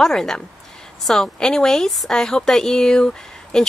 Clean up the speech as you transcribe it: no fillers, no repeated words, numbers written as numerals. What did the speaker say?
Water in them. So anyways, I hope that you enjoy.